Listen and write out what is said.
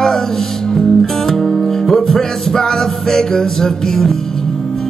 Oppressed by the figures of beauty.